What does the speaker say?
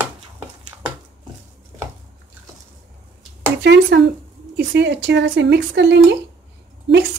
ये फ्रेंड्स, हम इसे अच्छी तरह से मिक्स कर लेंगे। मिक्स